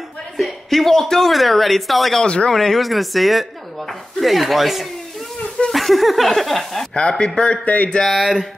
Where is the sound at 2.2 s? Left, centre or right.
Centre.